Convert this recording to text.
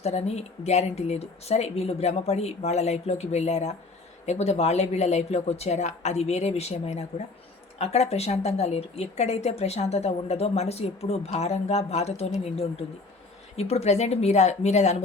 వస్తారని గ్యారంటీ లేదు. సరే, వీళ్ళు భ్రమపడి వాళ్ళ లైఫ్లోకి వెళ్ళారా, లేకపోతే వాళ్ళే వీళ్ళ లైఫ్లోకి వచ్చారా, అది వేరే విషయమైనా కూడా అక్కడ ప్రశాంతంగా లేరు. ఎక్కడైతే ప్రశాంతత ఉండదో మనసు ఎప్పుడూ భారంగా బాధతోనే నిండి ఉంటుంది. ఇప్పుడు ప్రజెంట్ మీరు అది.